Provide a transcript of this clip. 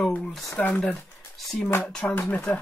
Old standard Syma transmitter.